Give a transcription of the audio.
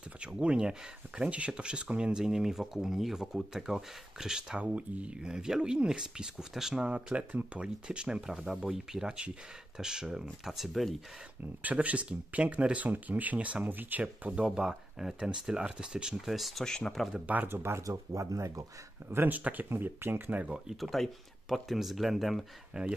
Ogólnie kręci się to wszystko między innymi wokół nich, wokół tego kryształu i wielu innych spisków, też na tle tym politycznym, prawda, bo i piraci też tacy byli. Przede wszystkim piękne rysunki, mi się niesamowicie podoba ten styl artystyczny, to jest coś naprawdę bardzo, bardzo ładnego, wręcz tak jak mówię, pięknego. I tutaj pod tym względem jest